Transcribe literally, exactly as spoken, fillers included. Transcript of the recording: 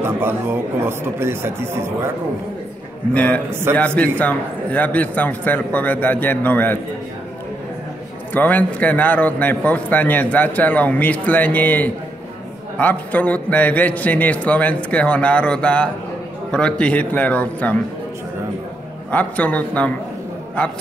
Tam padlo okolo stopäťdesiat tisíc vojakov? Nie, ja by som, ja by som chcel povedať jednu vec. Slovenské národné povstanie začalo v myslení absolútnej väčšiny slovenského národa proti Hitlerovcom. Absolútnom,